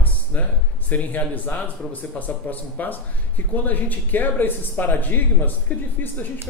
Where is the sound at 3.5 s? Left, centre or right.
Left.